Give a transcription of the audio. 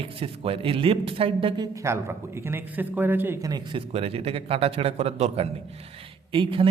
X square. এই left সাইডটাকে খেয়াল রাখো, এখানে এক্স স্কোয়ার আছে, এখানে এক্স স্কোয়ার আছে, এটাকে কাটাছেড়া করার দরকার নেই। এইখানে।